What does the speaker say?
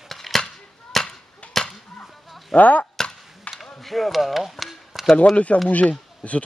Ah! Touché là-bas, non? T'as le droit de le faire bouger. Ce